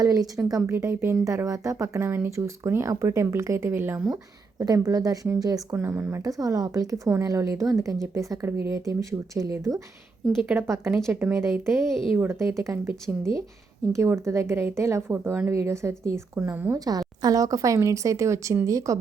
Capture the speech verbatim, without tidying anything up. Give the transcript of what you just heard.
వెలిగించడం కంప్లీట్ అయిపోయిన తర్వాత పక్కన అవన్నీ చూసుకుని అప్పుడు టెంపుల్కి అయితే వెళ్ళాము. సో టెంపుల్లో దర్శనం చేసుకున్నాం అనమాట. సో ఆ లోపలికి ఫోన్ అలో లేదు, అందుకని చెప్పేసి అక్కడ వీడియో అయితే ఏమి షూట్ చేయలేదు. ఇంక ఇక్కడ పక్కనే చెట్టు మీద అయితే ఈ ఉడత అయితే కనిపించింది. ఇంక ఈ ఉడత దగ్గర అయితే ఇలా photo and videos అయితే తీసుకున్నాము. చాలా అలా ఒక ఫైవ్ మినిట్స్ అయితే వచ్చింది. కొబ్బరి.